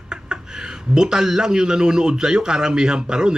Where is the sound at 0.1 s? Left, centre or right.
Centre.